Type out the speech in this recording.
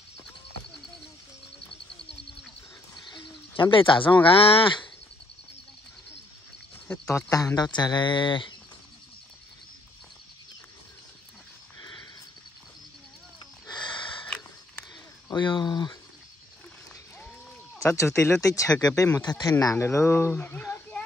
Cov nplej tsam zoo ka. Tuag tag ntau tsawg li. Ua yog, txhob tsug tej lub teb chaws kws peb mus thaij thaij nas ntawd lauj.